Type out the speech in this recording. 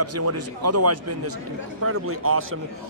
In what has otherwise been this incredibly awesome